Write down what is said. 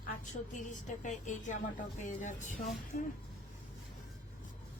830 টাকায় এই জামাটাও পেয়ে যাচ্ছ।